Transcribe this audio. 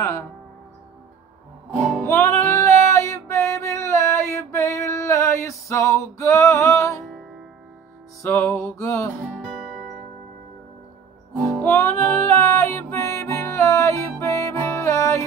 Wanna love you, baby, love you, baby, love you so good, so good. Wanna love you, baby, love you, baby, love you.